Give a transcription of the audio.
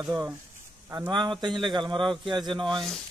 ᱟᱫᱚ ᱟᱨ ᱱᱚᱣᱟ ᱦᱚᱸ ᱛᱮᱦᱮᱧ ᱞᱮ ᱜᱟᱞᱢᱟᱨᱟᱣ ᱠᱮᱜᱼᱟ ᱡᱮ ᱱᱚᱜᱼᱚᱭ।